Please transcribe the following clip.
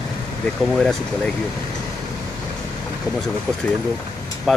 De cómo era su colegio y cómo se fue construyendo.